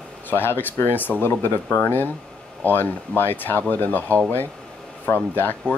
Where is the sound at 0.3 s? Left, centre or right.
Left.